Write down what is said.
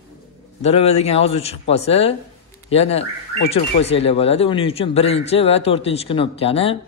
Driver degan yozuv chiqib qolsa, yana o'chirib qo'ysanglar bo'ladi. Uning uchun birinchi va to'rtinchi knopkani.